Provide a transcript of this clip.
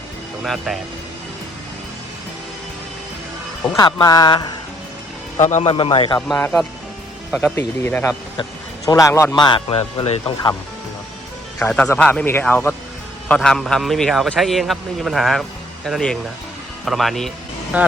ตรงหน้าแตก ผมขับมา ตอนเอามาใหม่ๆขับมาก็ ปกติดีนะครับแต่ช่วงล่างร่อนมากนะก็เลยต้องทำนะครับขายตามสภาพไม่มีใครเอาก็ พอทำไม่มีใครเอาก็ใช้เองครับ ไม่มีปัญหาแค่นั้นเองนะ ประมาณนี้ถ้า